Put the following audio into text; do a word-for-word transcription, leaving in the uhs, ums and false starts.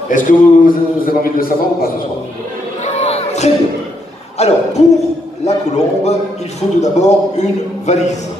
Est-ce que vous, vous avez envie de le savoir ou pas ce soir? Très bien. Alors, pour la colombe, il faut tout d'abord une valise.